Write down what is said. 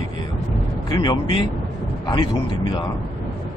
얘기예요. 그럼 연비 많이 도움됩니다.